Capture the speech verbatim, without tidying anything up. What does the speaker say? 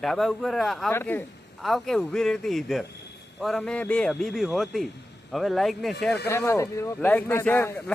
ઢાબા ઉપર આવ કે આવ કે ઊભી રહેતી ઇધર और અમે બે અભી भी હોતી. હવે લાઈક ને શેર કરો, લાઈક ને શેર.